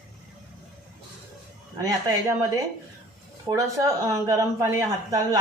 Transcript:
आणि आता याच्यामध्ये थोडंसं गरम पाणी हाताला.